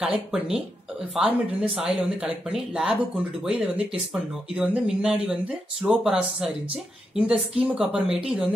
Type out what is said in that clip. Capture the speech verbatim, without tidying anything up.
Collect பண்ணி, ஃபார்மர்ட்ட இருந்து சாயில வந்து கலெக்ட் பண்ணி லேபுக்கு கொண்டுட்டு போய் இதை வந்து டெஸ்ட் பண்ணணும். இது வந்து முன்னாடி வந்து ஸ்லோ ப்ராசஸா இருந்துச்சு. இந்த ஸ்கீமுக்கு அப்புறமேட்டு இது வந்து.